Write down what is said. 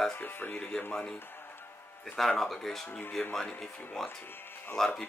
Ask it for you to give money. It's not an obligation. You give money if you want to. A lot of people.